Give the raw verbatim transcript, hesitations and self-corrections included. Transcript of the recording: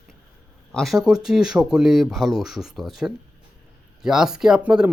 আশা করছি সকলে ভালো ও সুস্থ আছেন। যে আজকে আপনাদের।